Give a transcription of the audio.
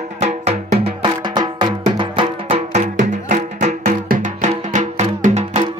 (no speech)